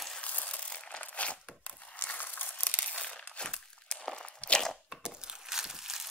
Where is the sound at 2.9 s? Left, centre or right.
Left.